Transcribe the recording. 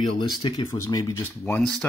Realistic if it was maybe just one stud.